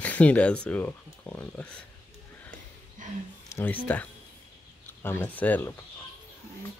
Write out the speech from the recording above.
Mira su ojo cómo lo hace. Ahí está. A mecerlo.